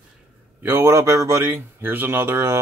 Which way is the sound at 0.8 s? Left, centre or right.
Right.